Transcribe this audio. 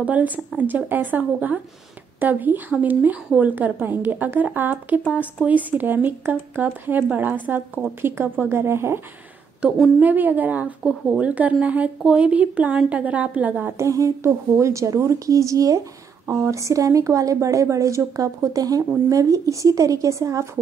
Bubbles जब ऐसा होगा तभी हम इनमें होल कर पाएंगे। अगर आपके पास कोई सिरेमिक का कप है, बड़ा सा कॉफ़ी कप वगैरह है, तो उनमें भी अगर आपको होल करना है, कोई भी प्लांट अगर आप लगाते हैं तो होल ज़रूर कीजिए। और सिरेमिक वाले बड़े बड़े जो कप होते हैं उनमें भी इसी तरीके से आप।